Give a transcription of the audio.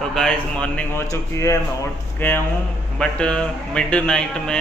तो guys morning हो चुकी है, मैं उठ गया हूँ, but mid night में।